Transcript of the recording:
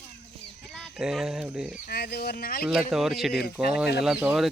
அப்படி அது ஒரு நாளைக்கு ஃபுல்லாக துவரை செடி இருக்கும். இதெல்லாம் துவரை.